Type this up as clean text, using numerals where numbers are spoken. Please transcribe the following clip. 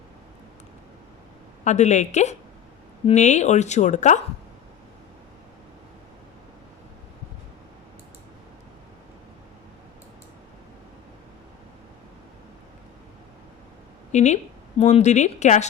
അതിലേക്ക് നെയ്യ് ഒഴിച്ചു കൊടുക്കാം. ഇനി മുന്തിരിയും കാഷ്യൂ